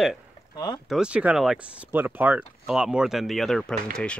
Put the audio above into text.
Huh? Those two kind of like split apart a lot more than the other presentation.